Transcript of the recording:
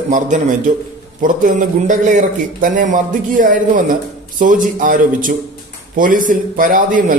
മർദ്ദനമേറ്റു. പുറത്തുനിന്ന് ഗുണ്ടകളെ ഇറക്കി തന്നെ മർദ്ദിക്കുകയായിരുന്നുവെന്ന് സോജി ആരോപിച്ചു. പോലീസിൽ പരാതിയും നൽകി.